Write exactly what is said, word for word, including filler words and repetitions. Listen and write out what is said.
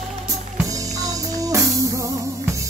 On the rainbow.